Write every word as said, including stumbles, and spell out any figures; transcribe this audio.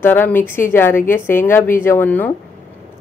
ನಂತರ ಮಿಕ್ಸಿ ಜಾರಿಗೆ ಶೇಂಗಾ ಬೀಜವನ್ನು.